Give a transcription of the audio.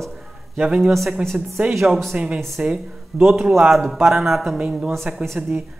Já vem de uma sequência de 6 jogos sem vencer. Do outro lado, Paraná também de uma sequência de